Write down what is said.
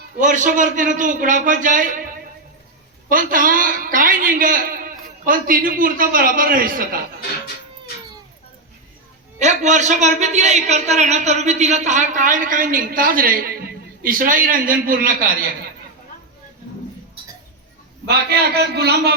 वर्षभर तिने तो उकडापच जाय, पण तहा काय निघ, पण तिने पुरता बराबर रहीस होता. एक वर्षभर बी तिला हे करता राहणार तर बी तिला तहा काय ना काय निघताच रे. इसराई रंजनपूर्ण कार्य. बाकी आका गुलाम.